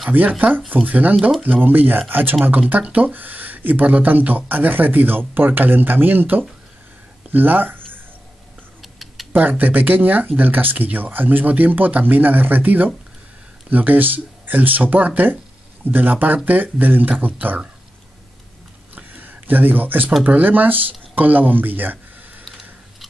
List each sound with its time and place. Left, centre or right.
0.1 s speech: right
2.9 s speech: right
7.2 s a sound: right
8.8 s tick: centre
9.3 s speech: right
18.9 s a sound: right
20.2 s speech: right